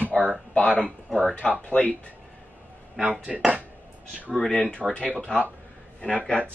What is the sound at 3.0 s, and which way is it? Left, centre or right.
Speech, right.